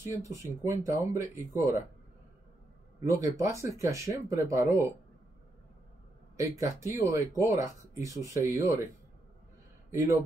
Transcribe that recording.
150 hombres y Korah. Lo que pasa es que Hashem preparó el castigo de Korah y sus seguidores y lo